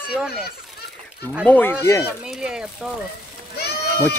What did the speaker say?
Muy bien. A toda su familia y a todos. Muchas